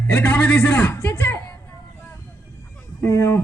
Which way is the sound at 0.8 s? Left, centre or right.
Left.